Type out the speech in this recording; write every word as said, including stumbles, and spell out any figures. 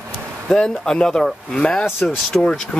Then another massive storage compartment.